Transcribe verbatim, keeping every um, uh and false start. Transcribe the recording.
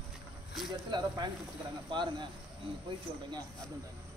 இந்த இடத்துல யாரோ பயன் கொடுத்துக்கிறாங்க பாருங்க, நீங்கள் போய் சொல்கிறீங்க அப்படின்றாங்க.